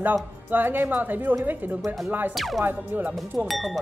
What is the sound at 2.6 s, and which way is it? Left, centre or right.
Speech, right.